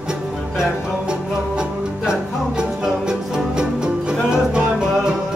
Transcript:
Went back home, Lord, that home was lonesome, 'cause my mother.